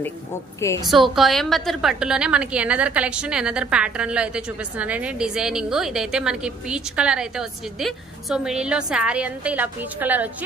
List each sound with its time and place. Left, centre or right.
0.8 s a woman's voice: centre